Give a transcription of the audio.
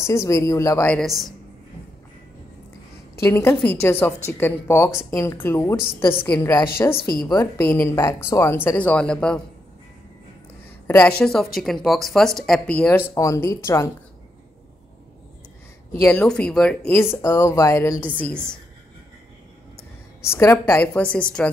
Is variola virus. Clinical features of chickenpox includes the skin rashes, fever, pain in back. So answer is all above. Rashes of chickenpox first appears on the trunk. Yellow fever is a viral disease. Scrub typhus is